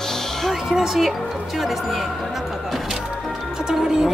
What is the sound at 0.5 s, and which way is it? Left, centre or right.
Speech, centre.